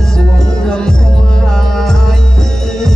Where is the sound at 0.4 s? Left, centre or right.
Centre.